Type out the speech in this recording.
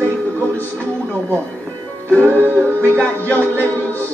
To go to school no more. We got young ladies.